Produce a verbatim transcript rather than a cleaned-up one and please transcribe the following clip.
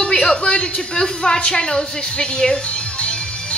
Will be uploaded to both of our channels, this video.